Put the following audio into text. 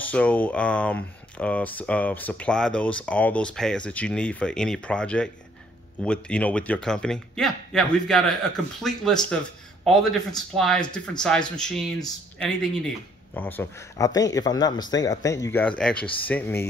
Also supply all those pads that you need for any project with your company? Yeah, we've got a complete list of all the different supplies, different size machines, anything you need. Awesome. I think, if I'm not mistaken, I think you guys actually sent me